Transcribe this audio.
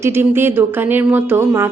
একটি ডিম দিয়ে দোকানের মতো।